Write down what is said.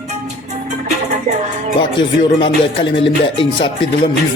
Bak yazıyorum hem de kalem elimde, en sert pedalım. Yüz.